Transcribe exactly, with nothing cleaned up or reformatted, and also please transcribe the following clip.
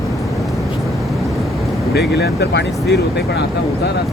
पुढे गेल्यानंतर पाणी स्थिर होते, पण आता उतार.